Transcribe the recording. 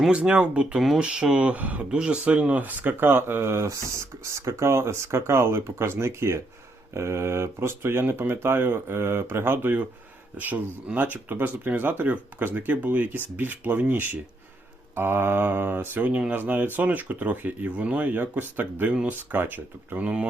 Чому зняв? Бо тому що дуже сильно скакали показники. Просто я не пам'ятаю, пригадую, що начебто без оптимізаторів показники були якісь більш плавніші. А сьогодні в нас навіть сонечко трохи, і воно якось так дивно скаче. Тобто воно